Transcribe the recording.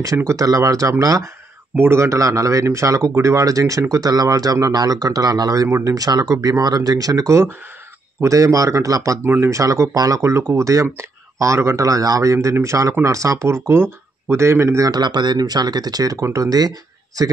జంక్షన్కు తెల్లవారుజామున 3 గంటల 40 నిమిషాలకు, గుడివాడ జంక్షన్కు తెల్లవారుజామున 4 గంటల 43 నిమిషాలకు, భీమవరం జంక్షన్కు ఉదయం 6 గంటల 13 నిమిషాలకు, పాలకొల్లుకు ఉదయం 6 గంటల 58 నిమిషాలకు, నర్సాపూర్కు ఉదయం 8 గంటల 15 నిమిషాలకైతే చేరుకుంటుంది.